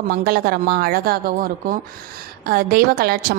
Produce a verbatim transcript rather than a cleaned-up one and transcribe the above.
மங்களகரமாக அழகாகவும் இருக்கும். தெய்வ கலாட்சம்.